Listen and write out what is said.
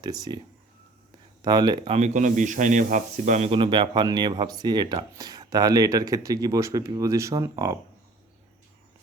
ভাবতেছি। তাহলে আমি কোনো বিষয় নিয়ে ভাবছি বা আমি কোনো ব্যাপার নিয়ে ভাবছি এটা, তাহলে এটার ক্ষেত্রে কি বসবে? Preposition of.